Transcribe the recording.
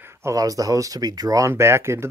Allows the hose to be drawn back into